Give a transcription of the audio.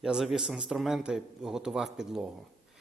Я завіз інструменти і готував підлогу.